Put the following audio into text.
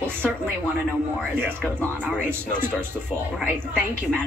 We'll certainly want to know more as this goes on. All right. The snow starts to fall. Right. Thank you, Matt.